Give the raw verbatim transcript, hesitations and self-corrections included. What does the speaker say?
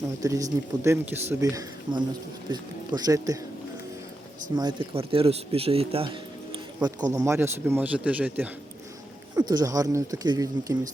От різні будинки собі можна собі пожити. Знімаєте квартиру, собі живете. От коло моря собі можете жити. Ну, дуже гарне таке людненьке місце.